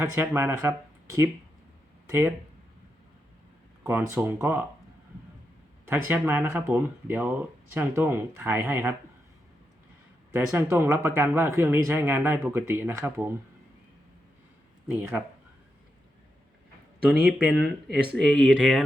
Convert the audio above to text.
ทักแชทมานะครับ คลิป test ก่อนส่งก็ ทักแชทมานะครับผม เดี๋ยวช่างโต้งถ่ายให้ครับ แต่ช่างโต้งรับประกันว่าเครื่องนี้ใช้งานได้ปกตินะครับผม นี่ครับ ตัวนี้เป็น SAE แท้